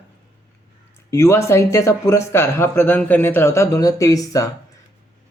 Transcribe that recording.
युवा साहित्याचा पुरस्कार हा प्रदान करण्यात आला होता 2023चा.